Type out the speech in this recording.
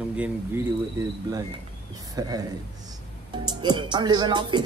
I'm getting greedy with this blunt. Facts. Yeah, I'm living on 50.